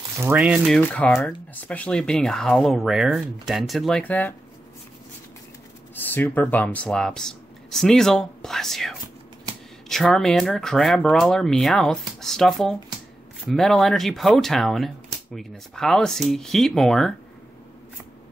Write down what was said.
Brand new card, especially being a holo rare, dented like that. Super bum slops. Sneasel, bless you. Charmander, Crabrawler, Meowth, Stufful, Metal Energy, Po-Town, Weakness Policy, Heatmor.